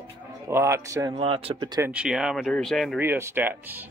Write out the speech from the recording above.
Lots and lots of potentiometers and rheostats.